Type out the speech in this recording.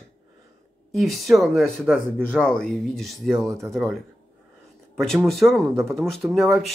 И все равно я сюда забежал и, видишь, сделал этот ролик. Почему все равно? Да потому что у меня вообще